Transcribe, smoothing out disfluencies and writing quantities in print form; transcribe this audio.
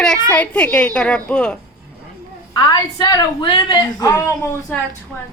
এক সাইড থেকে এই করো আব্বু। I said a little bit, almost at 20.